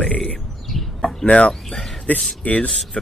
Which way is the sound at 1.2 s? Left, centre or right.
Left.